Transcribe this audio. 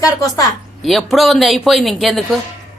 కాడికి వస్తా. ఎప్పుడో ఉంది, అయిపోయింది, ఇంకెందుకు?